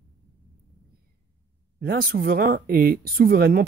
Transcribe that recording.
L'un souverain est souverainement.